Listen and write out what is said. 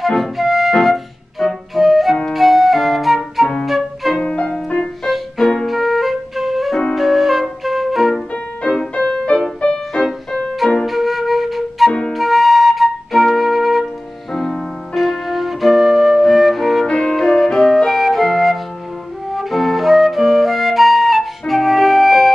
(no speech)